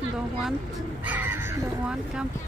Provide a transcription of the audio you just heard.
Don't want come.